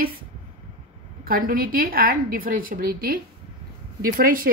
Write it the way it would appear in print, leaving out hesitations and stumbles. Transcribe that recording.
Continuity and differentiability.